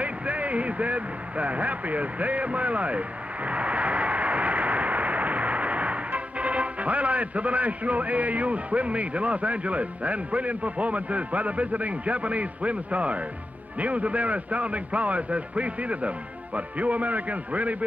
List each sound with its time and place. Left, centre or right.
0.0 s a man's voice: right